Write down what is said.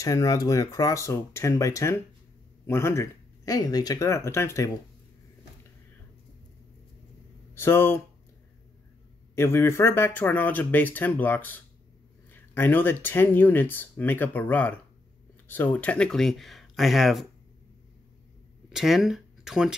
10 rods going across, so 10 by 10, 100. Hey, they checked that out, a times table. So if we refer back to our knowledge of base 10 blocks, I know that 10 units make up a rod. So technically, I have 10, 20,